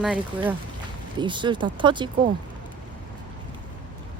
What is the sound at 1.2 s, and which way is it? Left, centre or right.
Speech, centre.